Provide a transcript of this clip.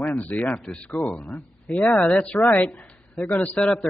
Wednesday after school, huh? Yeah, that's right. They're going to set up their